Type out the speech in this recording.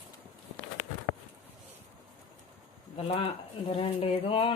இதெல்லாம் இந்த ரெண்டு இதுவும்.